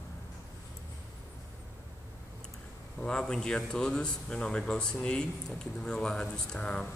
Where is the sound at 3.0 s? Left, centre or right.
Centre.